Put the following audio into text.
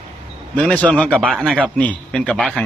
เรื่องในส่วนของกระบะนะครับนี่เป็นกระบะข้าง